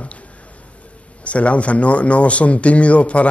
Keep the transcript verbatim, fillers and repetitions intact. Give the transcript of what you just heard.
Se lanzan, no, no son tímidos para.